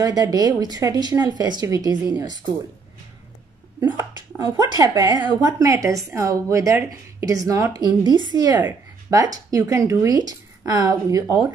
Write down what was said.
The day with traditional festivities in your school. Not what happened, what matters whether it is not in this year, but you can do it. We all.